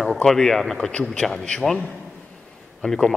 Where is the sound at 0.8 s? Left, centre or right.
Centre.